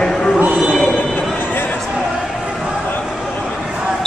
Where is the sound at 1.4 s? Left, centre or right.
Left.